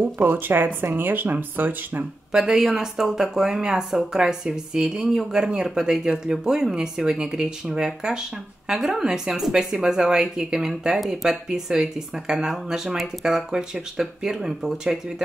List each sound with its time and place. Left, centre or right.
0.0 s speech: right
2.3 s speech: centre